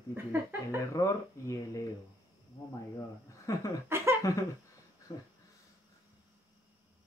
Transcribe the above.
Título, El error y el ego. Oh my god.